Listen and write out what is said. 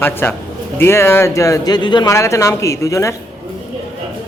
আচ্ছা, দিয়ে যে দুজন মারা গেছে নাম কি দুজনের?